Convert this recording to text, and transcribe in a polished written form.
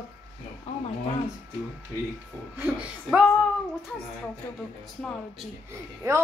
No. Oh my God. 1, 2, 3, 4, 5, 6. Bro, what has 9, 10, 11, It's not a G. 12, 13, 14. Yo.